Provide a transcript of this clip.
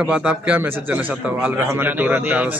बाद आप क्या मैसेज देना चाहता हो अल रहमानी tour and travels?